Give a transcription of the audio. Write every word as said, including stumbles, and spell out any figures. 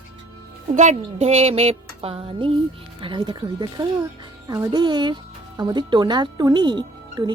गड्ढे में पानी। আর ওই দেখো, ওই দেখো, আমাদের আমাদের টোনার টুনি। টুনি।